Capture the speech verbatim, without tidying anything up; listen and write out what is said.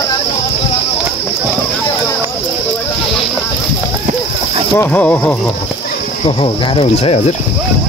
ओहो ओहो ओहो ओहो, गाह्रो हुन्छ है हजुर।